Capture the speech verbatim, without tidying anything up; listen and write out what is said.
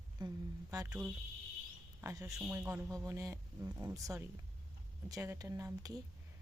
বাটুল আসার সময় গণভবনে, সরি, জায়গাটার নাম কি?